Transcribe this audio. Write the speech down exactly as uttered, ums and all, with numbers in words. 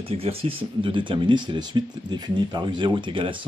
Cet exercice de déterminer si la suite définie par U zéro est égale à cent.